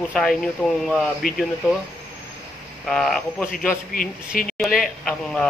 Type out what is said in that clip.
Sa inyo itong video na to. Ako po si Joseph Signole, ang